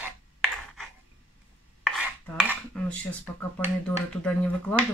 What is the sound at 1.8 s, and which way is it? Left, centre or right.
Dishes, centre.